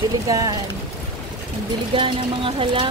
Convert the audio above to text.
Diligan. Ang diligan ng mga halaman.